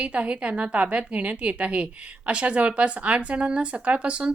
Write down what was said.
आहे त्यांना ताब्यात घेण्यात येत आहे. अशा जवळपास 8 जणांना सकाळपासून.